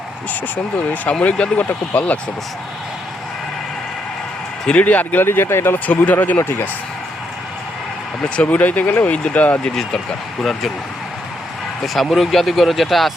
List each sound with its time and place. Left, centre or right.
1.2 s speech: left
4.6 s speech: centre
5.2 s speech: left
6.1 s speech: left
8.4 s speech: left
9.6 s speech: centre
11.8 s speech: centre